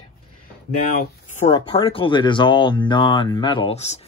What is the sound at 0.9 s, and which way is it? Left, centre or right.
Speech, left.